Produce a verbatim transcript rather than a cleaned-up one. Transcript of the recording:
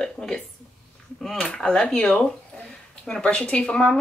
Let me get. Mm, I love you. You wanna brush your teeth for mommy?